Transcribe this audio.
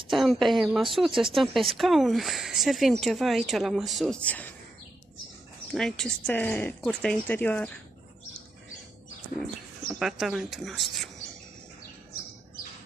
Stăm pe măsuță, stăm pe scaun, servim ceva aici la măsuță. Aici este curtea interioară, în apartamentul nostru.